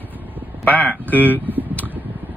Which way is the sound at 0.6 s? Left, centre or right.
Left.